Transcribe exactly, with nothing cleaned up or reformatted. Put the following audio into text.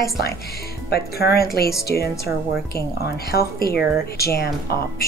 Line. But currently, students are working on healthier jam options.